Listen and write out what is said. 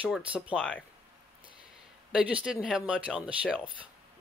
Short supply. They just didn't have much on the shelf.